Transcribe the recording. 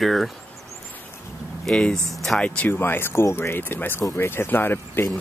Is tied to my school grades, and my school grades have not been